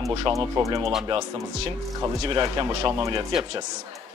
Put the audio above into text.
Boşalma problemi olan bir hastamız için kalıcı bir erken boşalma ameliyatı yapacağız.